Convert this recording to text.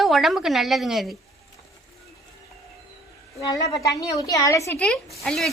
உடம்புக்கு நல்லதுங்க இது. நல்லா இப்போ தண்ணியை ஊற்றி அலசிட்டு அள்ளி.